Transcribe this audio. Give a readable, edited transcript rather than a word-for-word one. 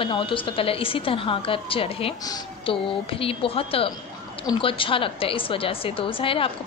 बनाओ तो उसका कलर इसी तरह का चढ़े तो फिर ये बहुत उनको अच्छा लगता है इस वजह से। तो ज़ाहिर है आपको।